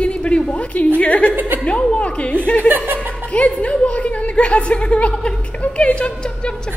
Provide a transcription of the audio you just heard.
Anybody walking here. No walking. Kids, no walking on the grass. And we were all like, okay, jump, jump, jump, jump.